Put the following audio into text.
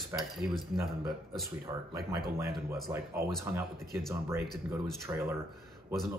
Respect. He was nothing but a sweetheart, like Michael Landon was, like always hung out with the kids on break, didn't go to his trailer, wasn't.